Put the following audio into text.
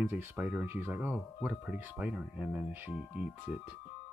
A spider and she's like, oh, what a pretty spider, and then she eats it.